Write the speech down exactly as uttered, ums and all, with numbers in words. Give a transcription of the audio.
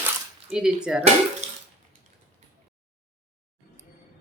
ఇది ఇచ్చారు.